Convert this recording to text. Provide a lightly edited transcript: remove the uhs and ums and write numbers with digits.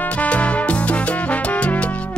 (no speech)